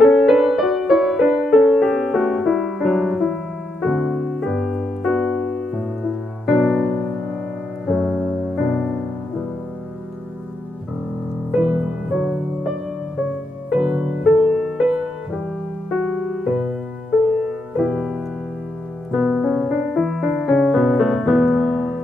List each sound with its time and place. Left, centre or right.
0.0 s music: centre
6.4 s music: centre
7.9 s music: centre
11.5 s music: centre
13.7 s music: centre
19.1 s music: centre